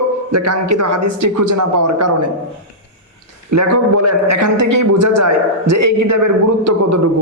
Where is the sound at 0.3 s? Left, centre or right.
Right.